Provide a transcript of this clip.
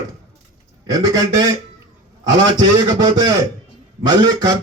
ఎందుకంటే అలా చేయకపోతే మళ్ళీ.